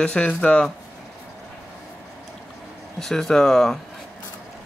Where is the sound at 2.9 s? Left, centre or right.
Centre.